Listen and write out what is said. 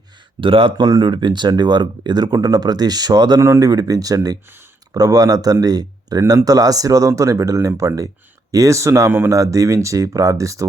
దురాత్మల నుండి విడిపించండి. వారు ఎదుర్కొంటున్న ప్రతి శోధన నుండి విడిపించండి. ప్రభా నా తండ్రి, రెండంతల ఆశీర్వాదంతో నీ బిడ్డలు నింపండి. యేసు నామమున దీవించి ప్రార్థిస్తూ.